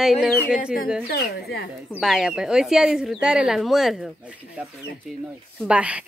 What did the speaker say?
Ay, no, qué chido. Vaya, pues hoy sí a disfrutar el almuerzo. Va.